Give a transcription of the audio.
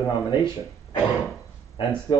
Denomination and still.